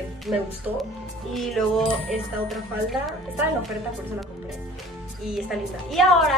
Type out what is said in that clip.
Me gustó. Y luego esta otra falda, estaba en oferta, por eso la compré. Y está linda. Y ahora